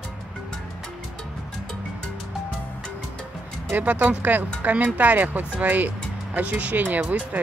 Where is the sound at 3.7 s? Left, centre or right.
Right.